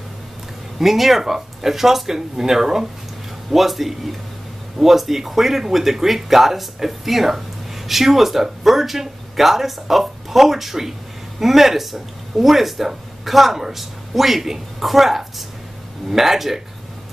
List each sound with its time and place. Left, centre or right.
0.7 s speech: centre